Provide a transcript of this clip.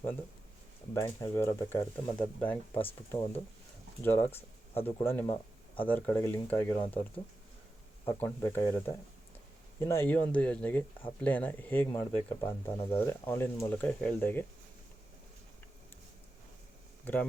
ಒಂದು ಬ್ಯಾಂಕ್ನ ವಿವರ ಬೇಕಾಗಿರುತ್ತೆ ಮತ್ತು ಬ್ಯಾಂಕ್ ಪಾಸ್ಬುಕ್ನ ಒಂದು ಜೆರಾಕ್ಸ್, ಅದು ಕೂಡ ನಿಮ್ಮ ಆಧಾರ್ ಕಾರ್ಡಿಗೆ ಲಿಂಕ್ ಆಗಿರುವಂಥದ್ದು ಅಕೌಂಟ್ ಬೇಕಾಗಿರುತ್ತೆ. ಇನ್ನು ಈ ಒಂದು ಯೋಜನೆಗೆ ಅಪ್ಲೈನ ಹೇಗೆ ಮಾಡಬೇಕಪ್ಪ ಅಂತ ಅನ್ನೋದಾದರೆ, ಆನ್ಲೈನ್ ಮೂಲಕ ಹೇಳ್ದಾಗೆ ಗ್ರಾಮೀಣ.